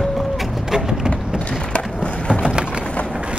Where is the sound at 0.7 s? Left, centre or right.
Right.